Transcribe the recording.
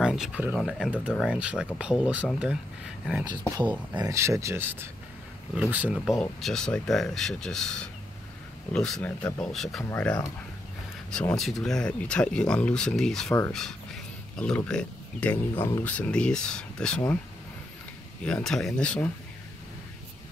Wrench, put it on the end of the wrench like a pole or something, and then just pull, and it should just loosen the bolt just like that. It should just loosen it. That bolt should come right out. So once you do that, you unloosen these first a little bit, then you unloosen these, this one, you untighten this one.